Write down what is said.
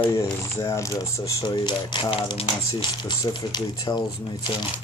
Tell you his address. I'll show you that card unless he specifically tells me to.